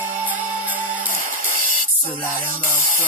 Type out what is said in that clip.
So light 'em up.